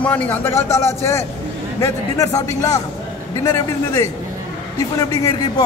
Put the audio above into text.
அம்மா, நீங்கள் அந்த காலத்து ஆளாச்சே. நேற்று டின்னர் சாப்பிட்டீங்களா? டின்னர் எப்படி இருந்தது? டிஃபன் எப்படிங்க இருக்கு இப்போ?